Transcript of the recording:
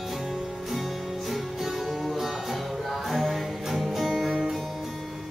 จะกลัวอะไร